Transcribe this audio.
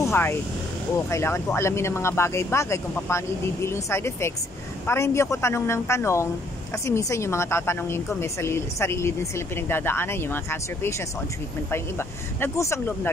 Buhay. O kailangan kong alamin ang mga bagay-bagay kung paano i-deal yung side effects para hindi ako tanong ng tanong kasi minsan yung mga tatanungin ko may sarili din sila pinagdadaanan, yung mga cancer patients on treatment pa yung iba. Nagkusang loob na.